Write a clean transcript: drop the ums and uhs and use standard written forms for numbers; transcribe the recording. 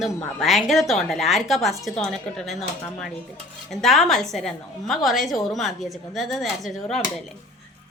ഉമ്മ ഭയങ്കര തോണ്ടല്ല, ആർക്കാ ഫസ്റ്റ് തോനെ കിട്ടണേന്ന് നോക്കാൻ വേണ്ടിയിട്ട് എന്താ മത്സരം എന്നോ. ഉമ്മ കുറേ ചോറ് മാന്തി വെച്ചേക്കുന്നത്. അത് നേരത്തെ ചോറ് ആകുമ്പോഴല്ലേ.